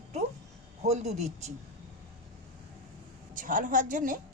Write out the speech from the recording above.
একটু হলদু দিচ্ছি ঝাল হওয়ার জন্যে।